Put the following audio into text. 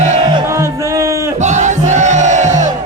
만세! 만세!